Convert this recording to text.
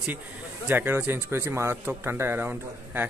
জ্যাকেটও change করেছি, মারাত্মক ঠান্ডা, অ্যারাউন্ড 1।